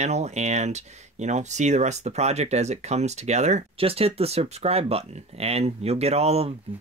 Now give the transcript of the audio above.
And, you know, see the rest of the project as it comes together, just hit the subscribe button and you'll get all of